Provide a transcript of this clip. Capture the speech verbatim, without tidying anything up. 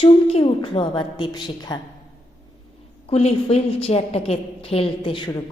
চমকে উঠল আবার দীপশিখা। কুলি হুইল চেয়ারটাকে ঠেলতে শুরু।